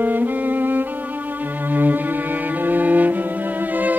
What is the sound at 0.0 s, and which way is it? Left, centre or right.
Music, right.